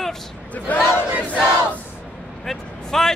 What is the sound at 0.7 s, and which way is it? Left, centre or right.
Speech, left.